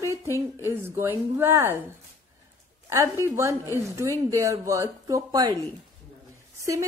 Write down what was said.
Everything is going well. Everyone is doing their work properly.